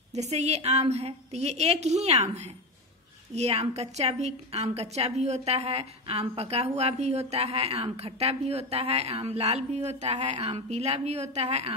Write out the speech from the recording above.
जैसे ये आम है तो ये एक ही आम है। ये आम कच्चा भी होता है, आम पका हुआ भी होता है, आम खट्टा भी होता है, आम लाल भी होता है, आम पीला भी होता है।